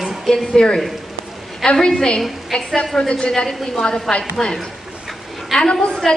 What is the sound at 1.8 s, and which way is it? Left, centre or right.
A woman's voice, left.